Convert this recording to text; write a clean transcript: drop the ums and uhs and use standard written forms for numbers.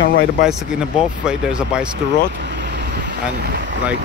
Can ride a bicycle in a both way. There's a bicycle road, and like.